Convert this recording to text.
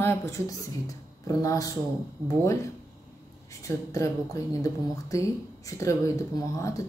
Має почути світ про нашу боль, що треба Україні допомогти, що треба їй допомагати.